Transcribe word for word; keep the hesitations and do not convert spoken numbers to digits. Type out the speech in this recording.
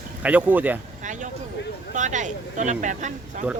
ขายยกคู่เตี่ย ขายยกคู่ต่อได้ตัวละแปดพันสอง ตัว